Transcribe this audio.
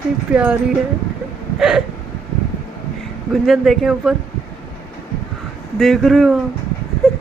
कितनी प्यारी है। गुंजन देखें ऊपर, देख रहे हो आप?